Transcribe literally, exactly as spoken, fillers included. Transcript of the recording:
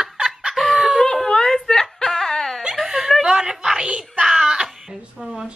What was that? Farita! I just want to watch.